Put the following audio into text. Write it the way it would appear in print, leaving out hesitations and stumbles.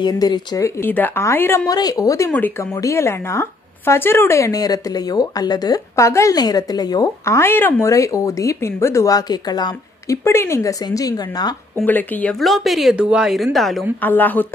எந்திரிச்சு இத 1000 முறை ஓதி முடிக்க முடியலன்னா ஃபஜருடைய நேரத்திலேயோ அல்லது பகல் நேரத்திலேயோ 1000 முறை ஓதி பின்பு துவா கேட்கலாம். இப்படி நீங்க செஞ்சீங்கன்னா உங்களுக்கு எவ்வளோ பெரிய துவா இருந்தாலும் அல்லாஹு.